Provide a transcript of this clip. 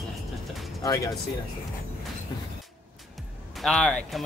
All right, guys, see you next time. All right, come